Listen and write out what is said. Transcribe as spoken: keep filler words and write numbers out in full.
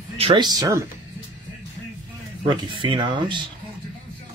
Trey Sermon. Rookie Phenoms.